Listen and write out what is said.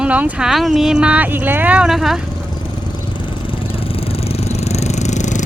น้องช้างมีมาอีกแล้วนะคะ